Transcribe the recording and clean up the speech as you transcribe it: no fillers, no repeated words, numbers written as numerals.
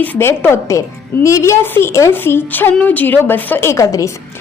273, 8980960231.